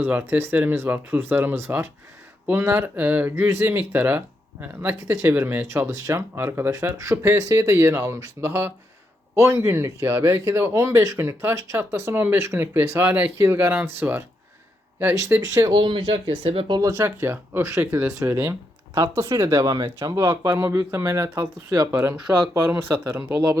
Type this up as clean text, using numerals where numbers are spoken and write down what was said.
Var, testlerimiz var, tuzlarımız var. Bunlar cüzi miktara nakite çevirmeye çalışacağım arkadaşlar. Şu PS'yi de yeni almıştım. Daha 10 günlük ya. Belki de 15 günlük. Taş çatlasın 15 günlük PS. Hala 2 yıl garantisi var. Ya işte bir şey olmayacak ya. Sebep olacak ya. O şekilde söyleyeyim. Tatlı suyla devam edeceğim. Bu akvaryumu büyük ihtimalle tatlı su yaparım. Şu akvaryumu satarım. Dolabı